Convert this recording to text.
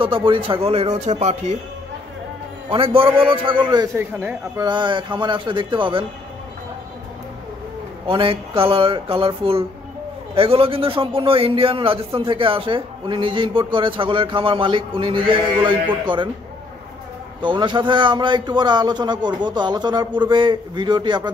তোতাপুরি ছাগল, এটা হচ্ছে পাঠি। অনেক বড় বড় ছাগল রয়েছে এখানে, আপনারা খামারে আসলে দেখতে পাবেন। অনেক কালারফুল। এগুলো কিন্তু সম্পূর্ণ ইন্ডিয়ান রাজস্থান থেকে আসে। উনি নিজে ইম্পোর্ট করে, ছাগলের খামার মালিক, উনি নিজে এগুলো ইম্পোর্ট করেন। তো ওনার সাথে আমরা একটু পরে আলোচনা করব। তো আলোচনার পূর্বে ভিডিওটি আপনাদের।